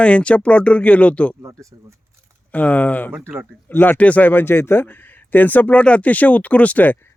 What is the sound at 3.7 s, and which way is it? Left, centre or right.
Speech, left.